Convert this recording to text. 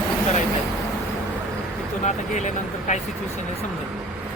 करायचं आहे. तिथून आता गेल्यानंतर काय सिच्युएशन आहे समजेल.